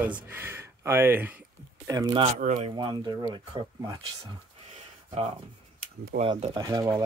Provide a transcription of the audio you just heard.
Because I am not really one to really cook much, so I'm glad that I have all that.